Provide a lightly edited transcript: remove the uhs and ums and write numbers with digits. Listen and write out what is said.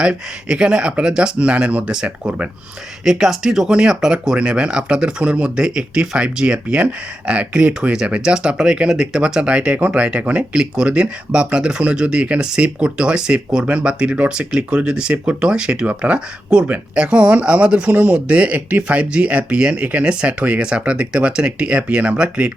এখানে আপনারা জাস্ট নানের মধ্যে সেট করবেন। এই কাজটি যখনই আপনারা করে নেবেন, আপনাদের ফোনের মধ্যে একটি 5G APN create হয়ে যাবে। জাস্ট আপনারা এখানে দেখতে পাচ্ছেন right icon, right আইকনে ক্লিক করে দিন, বা আপনাদের ফোনে যদি এখানে সেভ করতে হয় সেভ করবেন, বা থ্রি ডটসে ক্লিক করে যদি সেভ করতে হয় সেটিও আপনারা করবেন। এখন আমাদের ফোনের মধ্যে একটি 5G APN এখানে সেট হয়ে গেছে। আপনারা দেখতে পাচ্ছেন একটি APN আমরা ক্রিয়েট।